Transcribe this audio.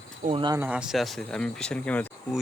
ও না না, আছে আছে, আমি পিছন ক্যামেরা।